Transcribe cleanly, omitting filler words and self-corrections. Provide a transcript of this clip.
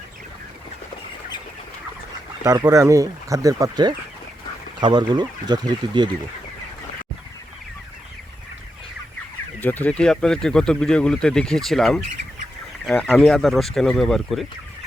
তারপরে আমি খাদ্যের পাত্রে খাবারগুলো যথারীতি দিয়ে দিব। যথারীতি আপনাদেরকে গত ভিডিওগুলোতে দেখিয়েছিলাম আমি আদার রস কেন ব্যবহার করি।